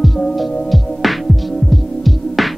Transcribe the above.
(no speech)